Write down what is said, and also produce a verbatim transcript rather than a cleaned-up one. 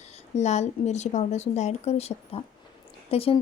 लाल मिरची पावडरसुद्धा ॲड करू शकता. त्याच्यानंतर.